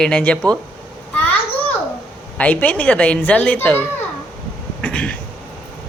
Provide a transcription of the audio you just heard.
అని చెప్పు. ఆగు. అయిపోయింది కదా, ఎన్నిసార్లు తీస్తావు?